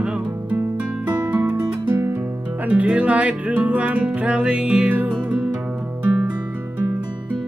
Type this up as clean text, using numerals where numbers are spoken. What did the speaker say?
Until I do, I'm telling you.